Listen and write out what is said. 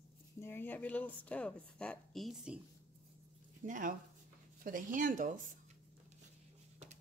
There you have your little stove. It's that easy. Now, for the handles,